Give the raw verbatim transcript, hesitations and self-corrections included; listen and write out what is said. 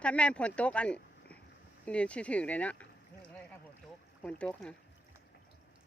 ถ้าแม่นฝนตกอัน นี่สิถึงเลยนะ อะไรครับฝนตก ฝนตกฮะ